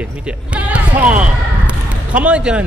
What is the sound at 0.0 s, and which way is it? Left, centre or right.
Speech, centre.